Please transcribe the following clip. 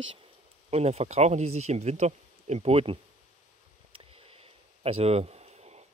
Und dann verkrauchen die sich im Winter im Boden. Also.